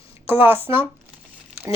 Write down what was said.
Класна.